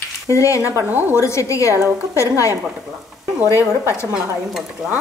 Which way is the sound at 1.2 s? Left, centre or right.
Left.